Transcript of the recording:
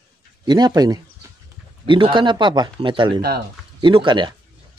Ini apa ini? Indukan apa-apa metal ini? Metal. Indukan ya?